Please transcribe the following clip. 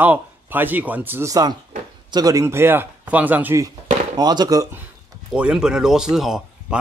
然后排气管直上，这个零配啊放上去，哦，这个我原本的螺丝吼，把。